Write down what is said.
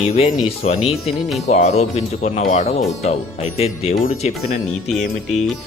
నీవే నీ స్వనీతిని నీకు ఆరోపించుకున్న వాడవు అవుతావు. అయితే దేవుడు చెప్పిన నీతి ఏమిటి?